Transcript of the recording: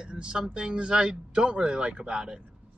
And some things I don't really like about it.